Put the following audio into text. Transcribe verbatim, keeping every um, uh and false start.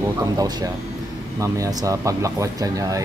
Gutom daw siya. Mamaya sa paglakwatsa niya ay.